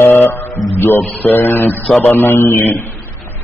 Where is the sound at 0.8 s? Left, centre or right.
Left.